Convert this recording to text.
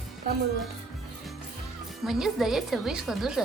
Помыла. Мені здається, вийшло дуже.